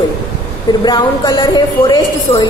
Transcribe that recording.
फिर brown colour है forest soil.